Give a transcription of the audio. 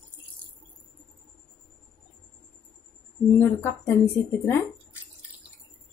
இன்னொரு கப் தண்ணி சேர்த்துக்கிறேன்.